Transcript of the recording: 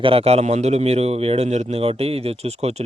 రకాల మందులు మీరు వేయడం జరుగుతుంది కాబట్టి ఇది చూసుకోవచ్చు.